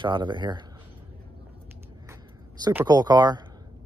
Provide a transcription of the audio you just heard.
Shot of it here. Super cool car.